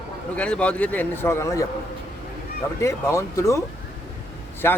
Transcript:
నువ్వు కనీసం భగవద్గీతలో ఎన్ని శ్లోకాలను చెప్పలేవు. కాబట్టి భగవంతుడు.